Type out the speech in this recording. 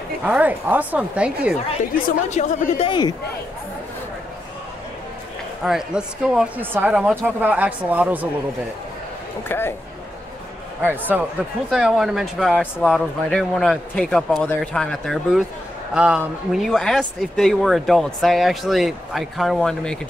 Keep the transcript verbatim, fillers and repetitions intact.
All right, awesome. Thank you. Thank you so much. Y'all have a good day. All right, let's go off to the side. I'm gonna talk about axolotls a little bit. Okay. All right, so the cool thing I want to mention about axolotls, but I didn't want to take up all their time at their booth. Um, when you asked if they were adults, I actually, I kind of wanted to make a